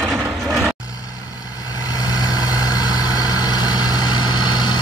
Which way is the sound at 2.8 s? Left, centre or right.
Left.